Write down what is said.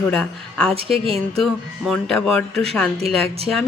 আজকে কিন্তু মনটা বড্ড শান্তি লাগছে। আমি।